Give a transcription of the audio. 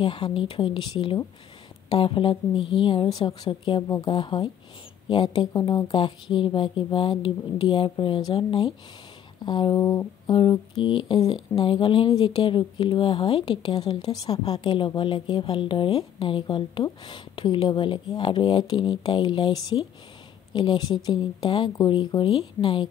সানি থৈ দিছিলোঁ, তাৰ ফলত মিহি আৰু চকচকীয়া বগা হয়। ইয়াতে কোনো গাখীৰ বা কিবা দিয়াৰ প্ৰয়োজন নাই। আৰু ৰুকি নাৰিকলখিনি যেতিয়া ৰুকি লোৱা হয়, তেতিয়া আচলতে চাফাকৈ ল'ব লাগে, ভালদৰে নাৰিকলটো ধুই ল'ব লাগে। আৰু ইয়াত তিনিটা ইলাচি তিনিটা গুড়ি কৰি।